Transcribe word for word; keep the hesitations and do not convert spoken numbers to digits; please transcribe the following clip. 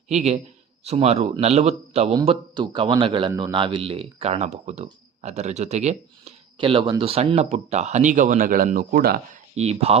ಹೀಗೆ ಸುಮಾರು ನಲವತ್ತ ಒಂಬತ್ತು ಕವನಗಳನ್ನು ನಾವಿಲ್ಲಿ ಕಾಣಬಹುದು. ಅದರ ಜೊತೆಗೆ ಕೆಲವೊಂದು ಸಣ್ಣ ಪುಟ್ಟ ಹನಿಗವನಗಳನ್ನು ಕೂಡ ಈ ಭಾವ.